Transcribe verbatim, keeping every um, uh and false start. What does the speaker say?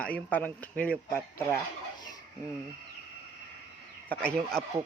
Yung parang Cleopatra. Mm. Saka yung apo.